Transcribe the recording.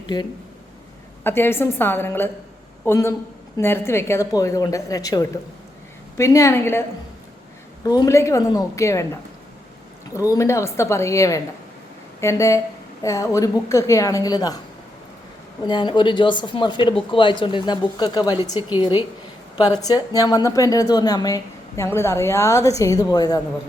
അത്യാവശ്യം സാധനങ്ങൾ ഒന്നും നിരത്തി വെക്കാതെ പോയതുകൊണ്ട് രക്ഷപ്പെട്ടു. പിന്നെ ആണെങ്കിൽ റൂമിലേക്ക് വന്ന് നോക്കുകയേ വേണ്ട, റൂമിന്റെ അവസ്ഥ പറയുകയേ വേണ്ട. എന്റെ ഒരു ബുക്കൊക്കെ ആണെങ്കിൽ ഇതാ, ഞാൻ ഒരു ജോസഫ് മർഫിയുടെ ബുക്ക് വായിച്ചുകൊണ്ടിരുന്ന ബുക്കൊക്കെ വലിച്ച് കീറി പറിച്ച് ഞാൻ വന്നപ്പോൾ എന്റെ അടുത്ത് പറഞ്ഞു, അമ്മേ ഞങ്ങളിതറിയാതെ ചെയ്തു പോയതാന്ന് പറഞ്ഞു.